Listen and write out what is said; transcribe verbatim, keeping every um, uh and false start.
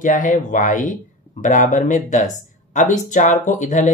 क्या है, y बराबर में दस। अब इस चार को इधर ले।